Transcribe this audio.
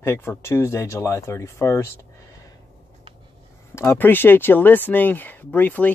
Pick for Tuesday, July 31st. I appreciate you listening briefly.